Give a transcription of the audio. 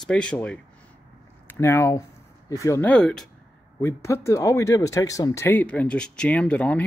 Spatially. Now, if you'll note, all we did was take some tape and just jammed it on